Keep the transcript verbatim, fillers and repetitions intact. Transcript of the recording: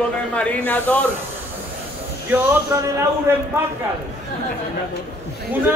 De Marina d'Or y otra de Lauren Bacall. Una.